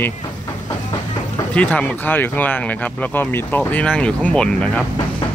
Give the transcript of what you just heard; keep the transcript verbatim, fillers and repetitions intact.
ที่ทำกับข้าวอยู่ข้างล่างนะครับ แล้วก็มีโต๊ะที่นั่งอยู่ข้างบนนะครับ